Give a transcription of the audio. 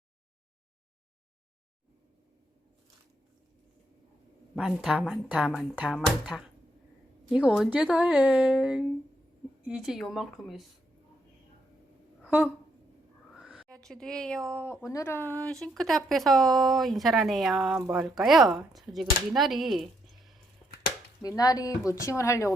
많다 많다 많다 많다. 이거 언제 다 해? 이제 요만큼 했어. 허. 주두예요. 오늘은 싱크대 앞에서 인사를 하네요. 뭐 할까요? 저 지금 미나리 무침을 하려고.